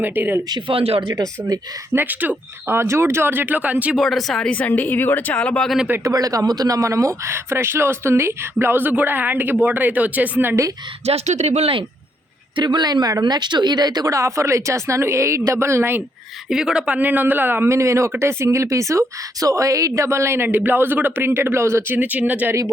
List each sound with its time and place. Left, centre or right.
0.0 s speech: right
1.9 s speech: right
2.7 s a man's voice: right
3.9 s speech: centre
4.4 s a woman's voice: left
5.4 s speech: centre
6.0 s a man's voice: right
12.5 s speech: right
13.2 s speech: right
14.1 s a woman's voice: right
16.5 s speech: centre
17.0 s a man's voice: right
21.9 s speech: right